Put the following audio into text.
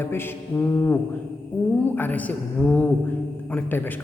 পেশ উ, উ আর এসে উ, অনেকটাই বেশ।